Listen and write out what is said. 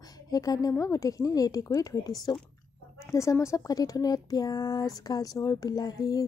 সেইকাৰণে মই গোটেইখিনি ৰেডি কৰি থৈ দিছোঁ। তাৰপিছত মই চব কাটি থ'লোঁ। ইয়াত পিঁয়াজ, গাজৰ, বিলাহী।